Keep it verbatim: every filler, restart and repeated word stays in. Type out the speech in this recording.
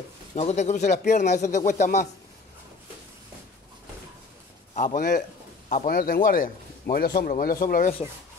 No te cruces las piernas, eso te cuesta más. A poner, a ponerte en guardia. Mueve los hombros, mueve los hombros, eso.